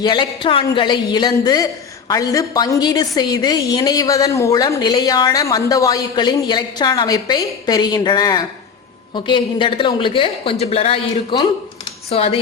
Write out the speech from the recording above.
எலக்ட்ரான்களை இழந்து அல்லது பங்கீடு செய்து இணைவதன் மூலம் நிலையான மந்தவாயுக்களின் எலக்ட்ரான் அமைப்பை பெறுகின்றன. ஓகே, இந்த இடத்துல உங்களுக்கு கொஞ்சம் பிளரா இருக்கும். ஸோ அது